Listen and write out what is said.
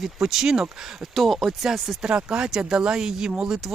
Відпочинок, то оця сестра Катя дала її молитву.